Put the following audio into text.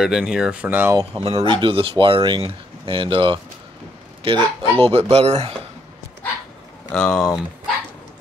In here for now. I'm gonna redo this wiring and get it a little bit better.